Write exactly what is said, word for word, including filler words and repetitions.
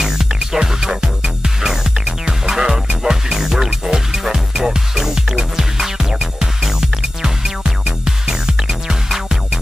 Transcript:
Slapper trapper, noun. A man who, lacking the wherewithal to trap a fox, settles for hunting smallpox.